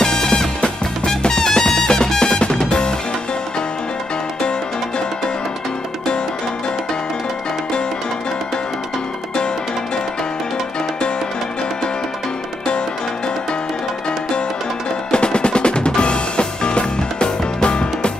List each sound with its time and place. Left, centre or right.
0.0 s music: left
15.0 s percussion: left
16.0 s music: left